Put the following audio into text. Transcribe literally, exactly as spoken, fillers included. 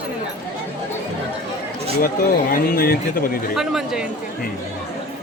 ಇವತ್ತು ಹನುಮಾನ್ ಜಯಂತಿ ಅಂತ ಬಂದಿದ್ದೀರಿ. ಹನುಮಾನ್ ಜಯಂತಿ. ಹ್ಞೂ.